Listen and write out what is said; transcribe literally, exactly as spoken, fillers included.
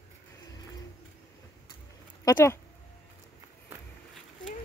Watch out.